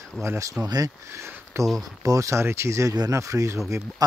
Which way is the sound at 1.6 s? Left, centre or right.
Right.